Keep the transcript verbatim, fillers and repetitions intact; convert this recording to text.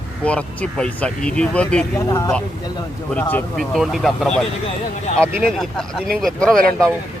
കുറച്ച് പൈസ, ഇരുപത് രൂപ. ഒരു ചെപ്പിത്തോണ്ടിന്റെ അത്ര വില. അതിന് അതിന് എത്ര വില ഉണ്ടാവും?